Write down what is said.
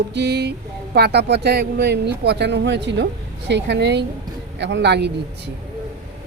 সবজি পাতা পচা এগুলো এমনি পচানো হয়েছিল, সেইখানেই এখন লাগিয়ে দিচ্ছি।